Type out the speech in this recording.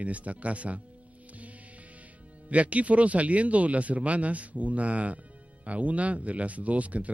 En esta casa. De aquí fueron saliendo las hermanas, una a una, de las dos que entraron.